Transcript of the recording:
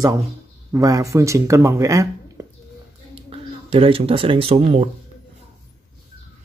Dòng và phương trình cân bằng về áp. Từ đây chúng ta sẽ đánh số 1.